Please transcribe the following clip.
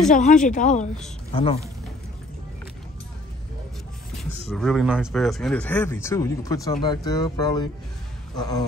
It's $100. I know. This is a really nice basket, and it's heavy too. You can put something back there, probably.